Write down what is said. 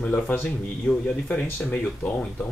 Melhor fazer em Mi. E a diferença é meio tom, então.